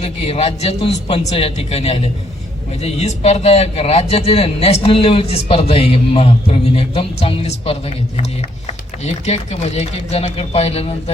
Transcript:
की राज्यातून पंच या ठिकाणी आले, म्हणजे ही स्पर्धा राज्यातील नॅशनल लेवलची स्पर्धा आहे. प्रवीण, एकदम चांगली स्पर्धा घेतलेली आहे. एक एक म्हणजे एक एक जणाकडे पाहिल्यानंतर.